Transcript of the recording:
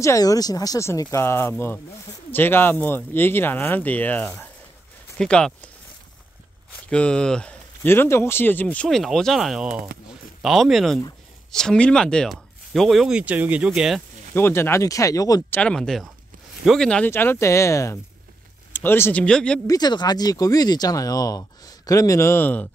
이제 어르신 하셨으니까 뭐 제가 뭐 얘기는 안 하는데, 예. 그러니까 그 이런데 혹시 지금 순이 나오잖아요. 나오면은 싹 밀면 안 돼요. 요거 있죠. 요게 요거 이제 나중에 요거 자르면 안 돼요. 요게 나중에 자를 때 어르신 지금 옆 밑에도 가지 있고 위에도 있잖아요. 그러면은.